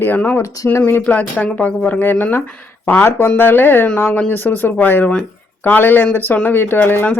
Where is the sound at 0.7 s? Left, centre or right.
Left.